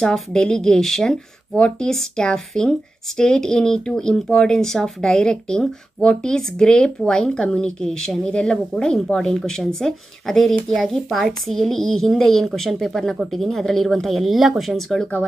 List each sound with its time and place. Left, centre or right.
0.0 s speech: centre
9.0 s speech: centre
14.8 s speech: centre